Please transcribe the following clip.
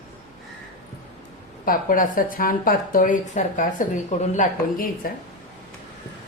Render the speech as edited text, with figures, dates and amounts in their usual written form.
पापड असा छान पातळ एकसारखा सगळीकडून लाटून घ्यायचा.